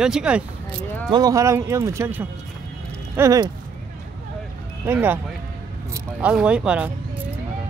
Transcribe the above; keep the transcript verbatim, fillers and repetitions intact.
Adiós, chicas. No lo jala bien, muchacho. Jefe. Venga. Algo ahí para.